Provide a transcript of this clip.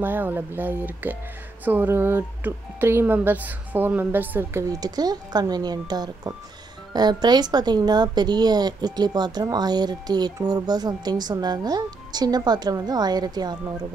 அவைலபிளாக இருக்குது. ஸோ ஒரு 2-3 மெம்பர்ஸ் 4 மெம்பர்ஸ் இருக்க வீட்டுக்கு கன்வீனியண்ட்டாக இருக்கும். ப்ரைஸ் பார்த்திங்கன்னா பெரிய இட்லி பாத்திரம் 1800 ரூபாய் சம்திங் சொன்னாங்க. சின்ன பாத்திரம் வந்து 1600 ரூபாய்.